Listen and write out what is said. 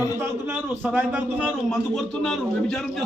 మందు తాగుతున్నారు, సరాయి తాగుతున్నారు, మందు కొడుతున్నారు, వ్యభిచారం.